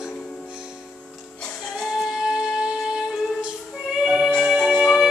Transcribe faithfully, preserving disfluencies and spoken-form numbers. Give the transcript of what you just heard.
And free.